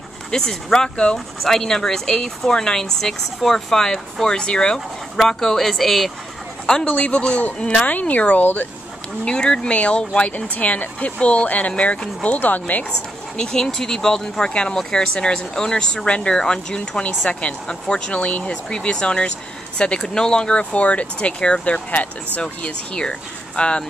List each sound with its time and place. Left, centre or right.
0.3 s speech: centre
1.1 s speech: centre
6.6 s speech: centre
7.8 s speech: left
9.2 s speech: centre; by 12.8 s left
13.4 s speech: centre
14.5 s speech: left
22.4 s speech: centre